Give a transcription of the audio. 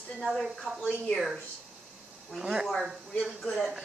Another couple of years when you are really good at.